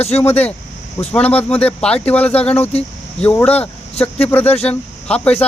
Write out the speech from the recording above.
धाराशिवमध्ये, उस्मानाबादमध्ये पाय ठेवायला जागा नव्हती. एवढं शक्ती प्रदर्शन हा पैसा.